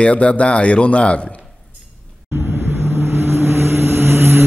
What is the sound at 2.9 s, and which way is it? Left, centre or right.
Vehicle, right.